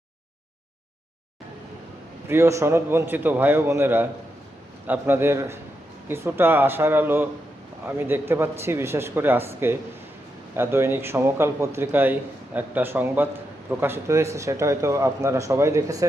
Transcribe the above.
প্রিয় সনদবঞ্চিত ভাই ও বোনেরা, আপনাদের কিছুটা আশার আলো আমি দেখতে পাচ্ছি। বিশেষ করে আজকে দৈনিক সমকাল পত্রিকায় একটা সংবাদ প্রকাশিত হয়েছে, সেটা হয়তো আপনারা সবাই দেখেছেন।